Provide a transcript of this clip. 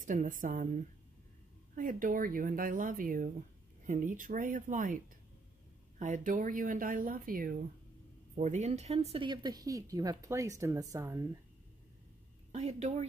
In the sun. I adore you and I love you in each ray of light. I adore you and I love you for the intensity of the heat you have placed in the sun. I adore